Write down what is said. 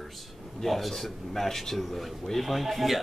Yeah, also. Is it matched to the wavelength?